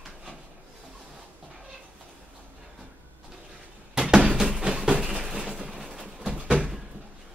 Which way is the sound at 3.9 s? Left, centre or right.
Centre.